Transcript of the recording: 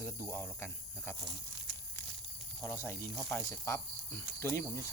Search ดูเอาแล้วกันนะครับผม พอเราใส่ดินเข้าไปเสร็จปั๊บ ตัวนี้ผมจะ